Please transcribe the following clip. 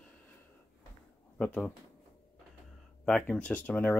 Got the vacuum system and everything.